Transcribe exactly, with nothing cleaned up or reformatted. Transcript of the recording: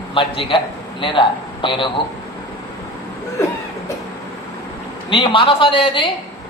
మజ్జిగ లేదా పెరుగు. నీ మనసు అనేది.